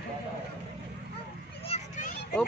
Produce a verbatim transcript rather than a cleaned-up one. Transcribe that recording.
Oh.